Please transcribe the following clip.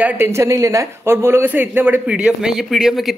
यार टेंशन नहीं लेना है। और बोलोगे सर इतने बड़े पीडीएफ में, ये पीडीएफ में कितने